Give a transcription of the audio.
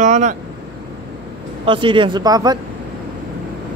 了，21点18分。